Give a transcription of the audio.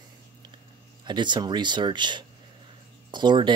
I did some research. Chlordane